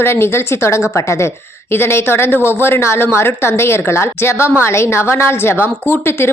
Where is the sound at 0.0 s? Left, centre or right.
Left.